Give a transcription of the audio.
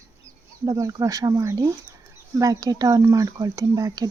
Double crochet ಮಾಡಿ ಬ್ಯಾಕೆ turn ಮಾಡ್ಕೊಳ್ತೀನಿ. ಬ್ಯಾಕೆ.